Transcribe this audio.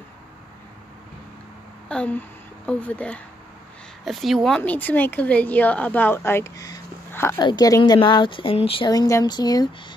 Over there. If you want me to make a video about like getting them out and showing them to you,